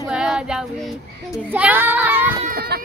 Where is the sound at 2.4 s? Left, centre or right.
Right.